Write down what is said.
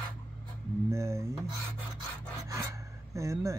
Nee. En nee.